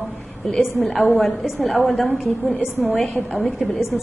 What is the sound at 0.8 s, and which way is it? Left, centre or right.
A woman's voice, centre.